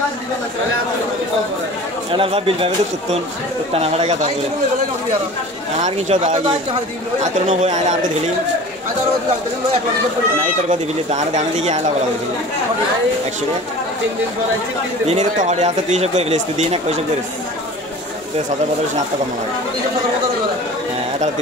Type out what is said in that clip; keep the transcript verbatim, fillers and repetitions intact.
এটা বা বিল পাবে তো তুত্তন তুত্তানা ফাটা কথা বলে আর কিছু দাগি আতর নো হয় আর আর দিলি নাই তোর কথা দিলি তার দানা দিকে আলা বলা দিলি একশো দিনে তো হড়ে আছে তুই হিসাব করে ফেলিস, তুই দিন এক হিসাব করিস, তুই সদর বদর নাস্তা কম। হ্যাঁ।